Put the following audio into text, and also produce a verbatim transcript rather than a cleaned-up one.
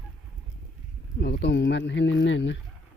เราก็ต้องมัดให้แน่นๆนะ